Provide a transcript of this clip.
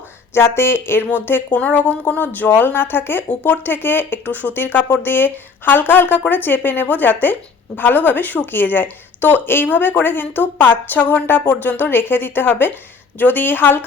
যাতে এর মধ্যে কোনো রকম কোনো জল না থাকে। উপর থেকে একটু সুতির কাপড় দিয়ে হালকা হালকা করে চেপে নেব যাতে ভালোভাবে শুকিয়ে যায়। তো এইভাবে করে কিন্তু 5-6 ঘন্টা পর্যন্ত রেখে দিতে হবে। যদি হালকা